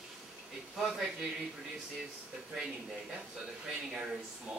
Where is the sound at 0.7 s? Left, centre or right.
Centre.